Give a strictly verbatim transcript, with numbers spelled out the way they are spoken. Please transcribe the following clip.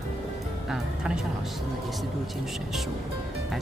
那汤立修老师呢，也是入境随俗来。